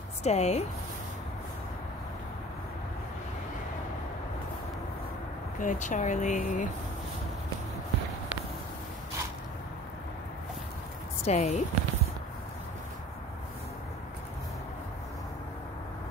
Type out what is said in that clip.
Stay. Good, Charlie. Stay.